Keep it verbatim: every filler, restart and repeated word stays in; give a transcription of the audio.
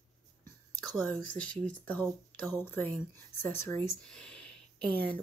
Clothes, the shoes, the whole, the whole thing, accessories. And